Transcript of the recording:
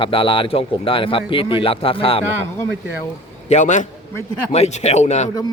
ครับดาราในช่องผมได้นะครับ พี่ตีรักท่าข้ามนะครับ เขาก็ไม่แจว แจวไหม ไม่แจว ไม่แจวนะ ทำไม